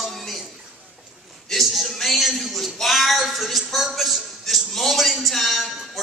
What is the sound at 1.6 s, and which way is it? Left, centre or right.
Music, centre.